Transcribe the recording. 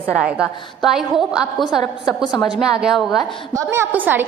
आएगा। तो I hope आपको सबको समझ में आ गया होगा। अब मैं आपको साड़ी।